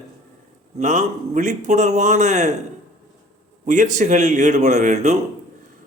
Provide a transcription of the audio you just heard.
நாம் விழிப்புணர்வான முயற்சிகளில் ஈடுபட வேண்டும்.